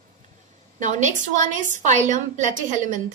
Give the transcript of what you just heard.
Now next one is phylum Platyhelminthes.